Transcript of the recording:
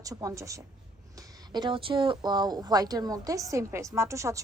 750-এ। এটা হচ্ছে হোয়াইটের মধ্যে, সেম প্রাইস, মাত্র 700।